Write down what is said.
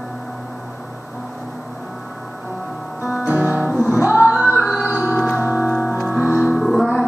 Worry.